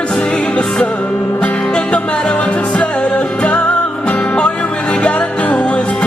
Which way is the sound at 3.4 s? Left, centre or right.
Left.